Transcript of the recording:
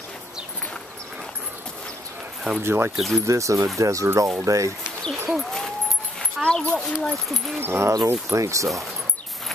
How would you like to do this in a desert all day? I wouldn't like to do this. I don't think so.